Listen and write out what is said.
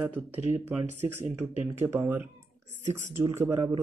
तो 3.6 इंटू 10 के power 6 joule के बराबर।